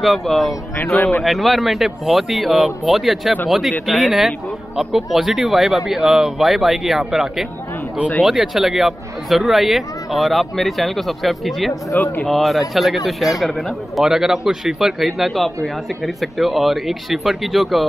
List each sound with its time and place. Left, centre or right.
0.0 s speech: centre
12.0 s speech: left
12.3 s speech: centre